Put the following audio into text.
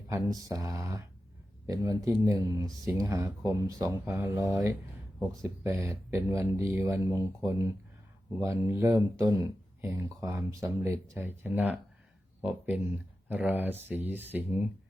พรรษา เป็นวันที่ 1 สิงหาคม 2568 เป็นวันดีวันมงคล วันเริ่มต้นแห่งความสำเร็จชัยชนะ เพราะเป็นราศีสิงห์